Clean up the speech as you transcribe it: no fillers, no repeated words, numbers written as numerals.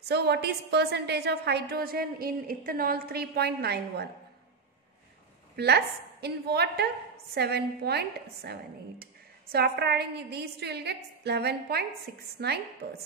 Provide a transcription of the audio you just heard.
So what is percentage of hydrogen in ethanol? 3.91 plus in water 7.78. So after adding these two, you will get 11.69%.